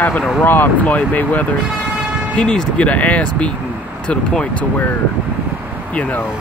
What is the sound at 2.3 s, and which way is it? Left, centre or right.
Speech, centre.